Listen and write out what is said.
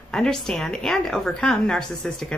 Understand and overcome narcissistic